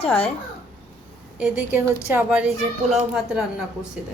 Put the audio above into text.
যায়। এদিকে হচ্ছে আবার এই যে পোলাও ভাত রান্না করছে।